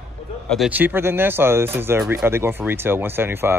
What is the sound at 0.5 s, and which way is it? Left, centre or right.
A man's voice, centre.